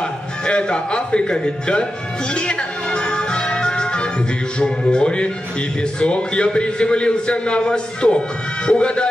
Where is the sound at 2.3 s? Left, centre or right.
Centre.